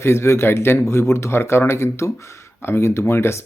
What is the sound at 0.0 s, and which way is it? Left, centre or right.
A man's voice, left.